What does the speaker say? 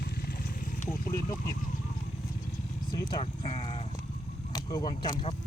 ปลูกทุเรียนนกหยิบ ซื้อจาก อำเภอวังจันทร์ครับ